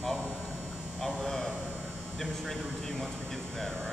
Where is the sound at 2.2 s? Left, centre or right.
Centre.